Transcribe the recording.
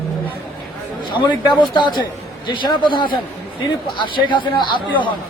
সামরিক ব্যবস্থা আছে, যে সেনাপ্রধান আছেন তিনি শেখ হাসিনার আত্মীয় হন।